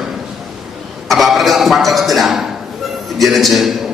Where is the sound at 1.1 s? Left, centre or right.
Centre.